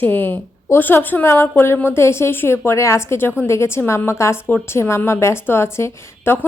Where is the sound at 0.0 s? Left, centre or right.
Left.